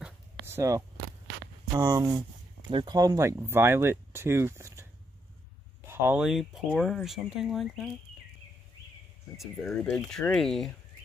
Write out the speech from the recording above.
So, they're called like violet-toothed polypore or something like that. It's a very big tree.